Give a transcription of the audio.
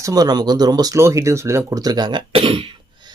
Customer நமக்கு வந்து ரொம்ப ஸ்லோ ஹீட்டுன்னு சொல்லி தான் கொடுத்துருக்காங்க.